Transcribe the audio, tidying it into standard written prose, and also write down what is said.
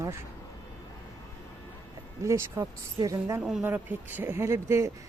Leş kaktüslerinden onlara pek şey, hele bir de.